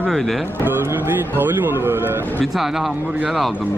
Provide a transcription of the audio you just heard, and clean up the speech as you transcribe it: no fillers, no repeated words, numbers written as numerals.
Böyle. Burger değil, havalimanı böyle. Bir tane hamburger aldım.